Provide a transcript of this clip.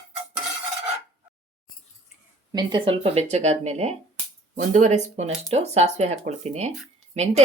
ಮೆಂತೆ ಸ್ವಲ್ಪ ಬೆಚ್ಚಗಾದ್ಮೇಲೆ 1.5 ಸ್ಪೂನಷ್ಟು ಸಾಸಿವೆ ಹಾಕ್ಕೊಳ್ತೀನಿ. ಮೆಂತೆ.